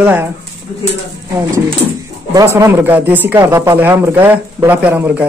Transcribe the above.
दा ऐ। हां जी, बड़ा सोह्ना मुर्गा ऐ, देसी घर दा पालेआ मुर्गा ऐ, बड़ा प्यारा मुर्गा ऐ।